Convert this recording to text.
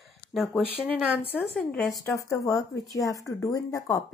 Now question and answers and rest of the work which you have to do in the copy.